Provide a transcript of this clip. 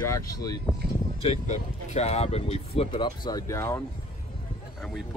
Actually take the cab and we flip it upside down and we put